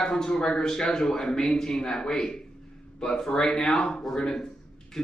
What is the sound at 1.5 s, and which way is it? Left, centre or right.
A man's voice, centre.